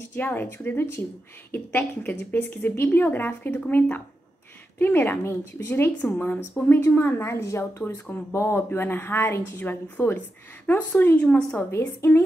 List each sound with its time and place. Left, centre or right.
0.1 s speech: left
11.7 s a woman's voice: left